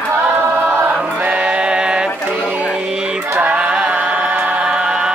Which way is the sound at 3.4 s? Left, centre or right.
Right.